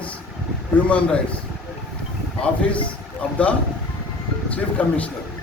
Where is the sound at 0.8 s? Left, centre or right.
Left.